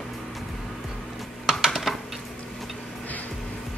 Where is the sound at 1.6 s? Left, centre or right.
Centre.